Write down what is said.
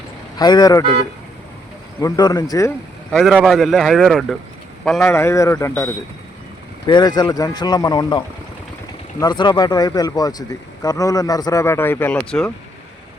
Highway road ఇది. గుంటూరు నుంచి హైదరాబాద్ వెళ్ళే highway road, Palnadu highway road అంటారు ఇది. పేరేచర్ల జంక్షన్లో మనం ఉండం. నరసరావుపేట వైపు వెళ్ళిపోవచ్చు ఇది. కర్నూలు నరసరావుపేట వైపు వెళ్ళొచ్చు.